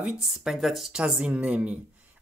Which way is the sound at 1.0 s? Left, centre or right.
Right.